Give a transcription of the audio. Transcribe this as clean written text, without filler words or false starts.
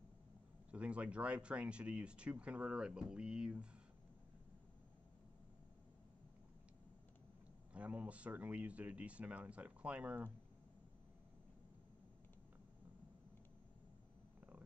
So things like drivetrain should have used TubeConverter, I believe. I'm almost certain we used it a decent amount inside of Climber. Oh,